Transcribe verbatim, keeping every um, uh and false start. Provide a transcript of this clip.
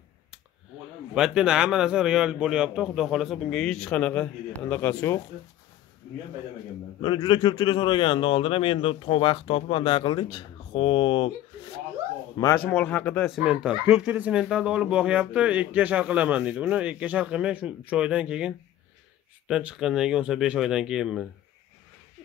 Bu yerda hamma narsa real bo'lyapti. Xudo xolasa bunga hech qanaqa anaqasi yo'q. Buni juda ko'pchilik so'ragandi oldin ham, endi vaqt topib anaqa qildik. Xo'p. Mana shu mol haqida semental. Ko'pchilik sementalni olib boqyapti, ikki yashar qilaman deydi. Uni ikki yashar qilmay shu uch oydan keyin sutdan chiqqandan keyin bo'lsa besh oydan keyinmi?